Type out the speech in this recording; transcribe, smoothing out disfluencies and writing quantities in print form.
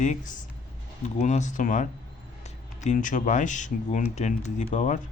6 গুণ হচ্ছে তোমার 322 গুণ 10 to the power.